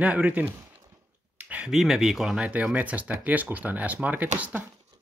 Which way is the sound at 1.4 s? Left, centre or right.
Right.